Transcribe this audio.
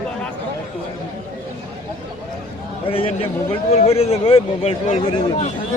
আরে মোবাইল টোবাইল করে দেবে, মোবাইল টোবাইল করে দেবে।